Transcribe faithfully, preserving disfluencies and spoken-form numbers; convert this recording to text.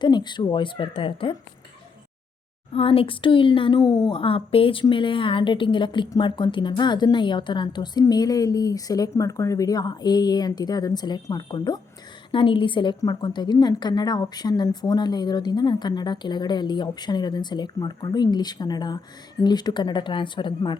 Next voice ಬರ್ತಾ ಇರುತ್ತೆ. Next ಇಲ್ಲಿ ನಾನು ಆ ಪೇಜ್ ಮೇಲೆ ಹ್ಯಾಂಡ್ ರೈಟಿಂಗ್ ಎಲ್ಲ ಕ್ಲಿಕ್ ಮಾಡ್ಕೊತೀನಲ್ವ, ಅದನ್ನು ಯಾವ ಥರ ಅಂತ ತೋರಿಸ್ತೀನಿ. ಮೇಲೆ ಇಲ್ಲಿ ಸೆಲೆಕ್ಟ್ ಮಾಡ್ಕೊಂಡ್ರೆ video A A ಅಂತಿದೆ, ಅದನ್ನು ಸೆಲೆಕ್ಟ್ ಮಾಡಿಕೊಂಡು ನಾನು ಇಲ್ಲಿ ಸೆಲೆಕ್ಟ್ ಮಾಡ್ಕೊತಾ ಇದ್ದೀನಿ. ನಾನು ಕನ್ನಡ ಆಪ್ಷನ್ ನನ್ನ ಫೋನಲ್ಲೇ ಇರೋದ್ರಿಂದ ನಾನು ಕನ್ನಡ ಕೆಳಗಡೆ ಅಲ್ಲಿ ಆಪ್ಷನ್ ಇರೋದನ್ನು ಸೆಲೆಕ್ಟ್ ಮಾಡಿಕೊಂಡು English Kannada, English to Kannada transfer ಅಂತ.